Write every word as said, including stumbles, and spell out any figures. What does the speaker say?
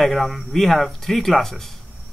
Diagram, we have three classes.